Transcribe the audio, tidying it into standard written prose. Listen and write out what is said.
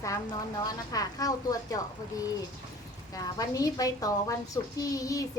3 นอนเนาะนะคะ เข้าตัวเจาะพอดี ค่ะวันนี้ไปต่อวันศุกร์ที่